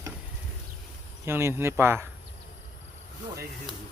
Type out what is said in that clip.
ยังนี่ในป่า